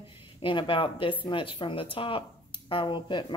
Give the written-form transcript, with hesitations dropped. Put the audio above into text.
And about this much from the top, I will put my